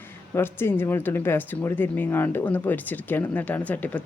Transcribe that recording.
കുറച്ച് ഇഞ്ചി വെളുത്തുള്ളിയും പേസ്റ്റും കൂടി തിരുമ്മിങ്ങാണ്ട് ഒന്ന് പൊരിച്ചെടുക്കുകയാണ്. എന്നിട്ടാണ് ചട്ടിപ്പത്തി.